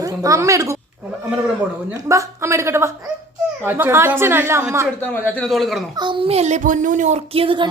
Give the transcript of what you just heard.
അമ്മ എടുക്കും. അമ്മനെ പോണോ കുഞ്ഞ? ബാ, അമ്മ എടുക്കട്ടെ, വാ. അച്ഛനല്ല, അമ്മ. അച്ഛൻ എടുത്താൽ മതി. അച്ഛനെ തോളിൽ കിടന്നോ. അമ്മയല്ലേ പൊന്നൂനെ ഉറക്കിയത്?